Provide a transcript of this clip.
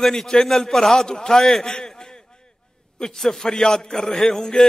Madani channel पर हाथ उठाए तुझसे फरियाद कर रहे होंगे।